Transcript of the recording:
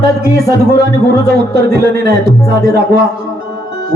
की सद्गुरू आणि गुरुचं उत्तर दिलं नाही, तुमचं आधी दाखवा.